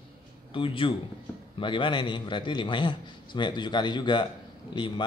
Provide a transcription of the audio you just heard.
7. Bagaimana ini? Berarti 5-nya sebanyak 7 kali juga. 5.